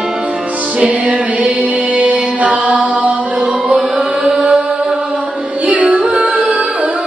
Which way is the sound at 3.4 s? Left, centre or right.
Centre.